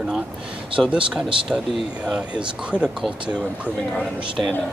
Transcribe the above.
Not. So this kind of study is critical to improving our understanding.